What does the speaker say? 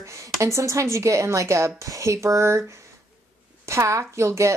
And sometimes you get in like a paper pack, you'll get